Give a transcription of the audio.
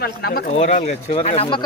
వాళ్ళకి నమ్మకం. ఓవరాల్గా చివరిగా. నమ్మకం.